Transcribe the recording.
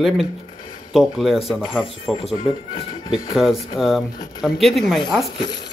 Let me talk less and I have to focus a bit because I'm getting my ass kicked.